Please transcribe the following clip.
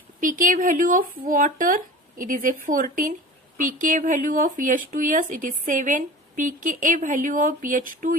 pKa value of water, it is a 14. pKa value of H2S, it is 7. pKa value of H2